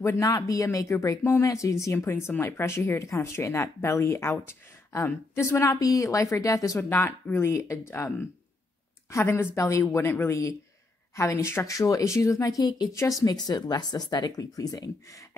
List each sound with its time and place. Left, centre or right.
0.0 s speech: left
6.8 s speech: left
12.9 s speech: left
13.5 s speech: left